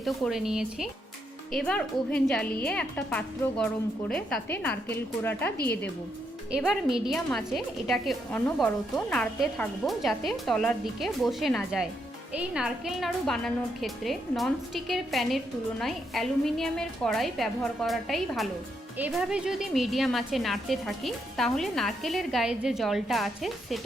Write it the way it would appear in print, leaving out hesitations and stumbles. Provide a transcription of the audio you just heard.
তো করে নিয়েছি। এবার ওভেন জ্বালিয়ে একটা পাত্র গরম করে তাতে নারকেল কোড়াটা দিয়ে দেব। এবার মিডিয়াম আঁচে এটাকে অনবরত নাড়তে থাকবো যাতে তলার দিকে বসে না যায়। এই নারকেল নাড়ু বানানোর ক্ষেত্রে ননস্টিকের প্যানের তুলনায় অ্যালুমিনিয়ামের কড়াই ব্যবহার করাটাই ভালো। এভাবে যদি মিডিয়াম আঁচে নাড়তে থাকি তাহলে নারকেলের গায়ে যে জলটা আছে সেটা